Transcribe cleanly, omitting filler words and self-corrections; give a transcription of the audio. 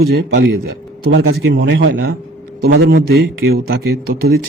বুঝে পালিয়ে যায়। তোমার কাছে কি মনে হয় না তোমাদের মধ্যে কেউ তাকে তথ্য দিচ্ছে?